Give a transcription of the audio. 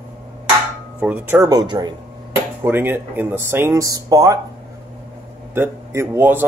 For the Turbodrain, putting it in the same spot that it was